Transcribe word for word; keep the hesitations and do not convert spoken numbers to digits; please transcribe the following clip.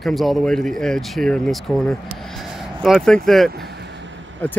Comes all the way to the edge here in this corner. So I think that a